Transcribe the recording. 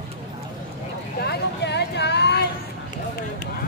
Chạy không về trời.